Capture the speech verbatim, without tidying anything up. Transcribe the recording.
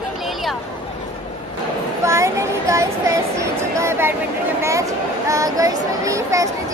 ले लिया। Finally guys, Faiz जीत चुका है बैडमिंटन का मैच। गर्ल्स में भी फैज ने।